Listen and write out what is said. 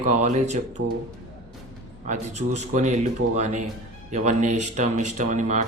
కావాలి చెప్పు, అది చూసుకొని వెళ్ళిపోగానే ఎవరిని ఇష్టం ఇష్టం అని.